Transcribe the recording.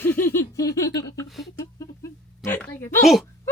네. 보!